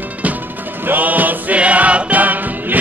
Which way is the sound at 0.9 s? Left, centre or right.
Right.